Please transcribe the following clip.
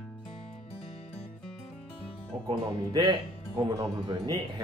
お好みでゴムの部分にヘ